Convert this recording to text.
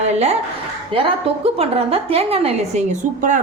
இல்லை எறா தொக்கு பண்ணுறதா தேங்காய் எண்ணெயில் செய்யுங்க, சூப்பராக.